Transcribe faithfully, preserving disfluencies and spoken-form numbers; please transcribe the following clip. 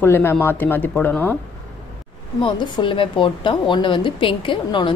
ஃபுல்லுமே மாற்றி மாற்றி போடணும். நம்ம வந்து ஃபுல்லுமே போட்டோம். ஒன்று வந்து பிங்க்கு, இன்னொன்று.